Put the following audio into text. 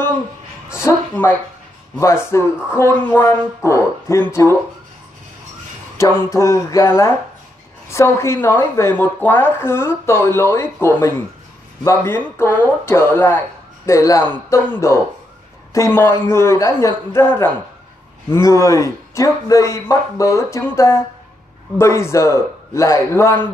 Sức mạnh và sự khôn ngoan của Thiên Chúa. Trong thư Galat, sau khi nói về một quá khứ tội lỗi của mình và biến cố trở lại để làm tông đồ, thì mọi người đã nhận ra rằng người trước đây bắt bớ chúng ta, bây giờ lại loan.